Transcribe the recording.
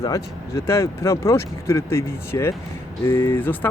Że te prążki, które tutaj widzicie, zostały